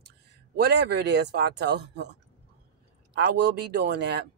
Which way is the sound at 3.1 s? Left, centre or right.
Right.